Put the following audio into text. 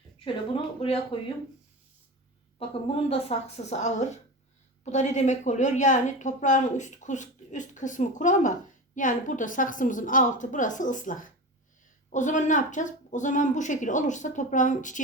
Şöyle bunu buraya koyayım. Bakın bunun da saksısı ağır. Bu da ne demek oluyor? Yani toprağın üst kısmı kuru ama yani burada saksımızın altı burası ıslak. O zaman ne yapacağız? O zaman bu şekilde olursa toprağın çiçeği